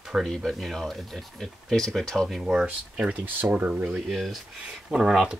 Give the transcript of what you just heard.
Pretty, but you know, it basically tells me where everything sorter really is. I'm gonna run off the